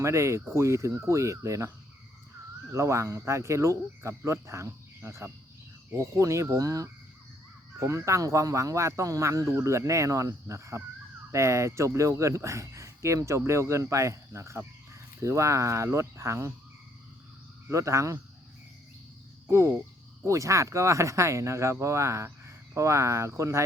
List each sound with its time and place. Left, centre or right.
0.0 s speech: right
2.7 s speech: right
17.7 s speech: right
19.5 s speech: right